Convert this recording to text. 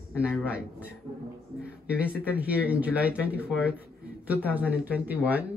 And I write. We visited here in July 24th, 2021.